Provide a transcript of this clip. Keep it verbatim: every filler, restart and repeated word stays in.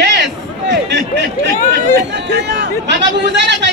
Yes. Mama Vuvuzela.